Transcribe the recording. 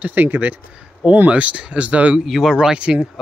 To think of it almost as though you are writing a